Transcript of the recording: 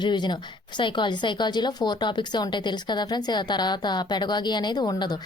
Revision. సైకాలజీలో 4 topics ఉంటాయి తెలుసు కదా ఫ్రెండ్స్. తర్వాత పెడగాగి అనేది ఉండదు.